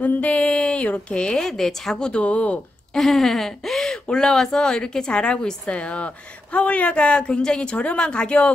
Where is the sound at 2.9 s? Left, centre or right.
Centre.